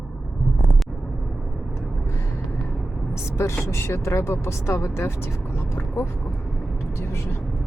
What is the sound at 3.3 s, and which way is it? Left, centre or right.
Speech, left.